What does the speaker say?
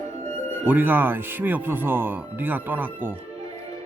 우리가 힘이 없어서 네가 떠났고.